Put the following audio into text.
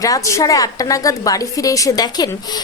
রাত 8:30 নাগাদ বাড়ি ফিরে এসে দেখেন।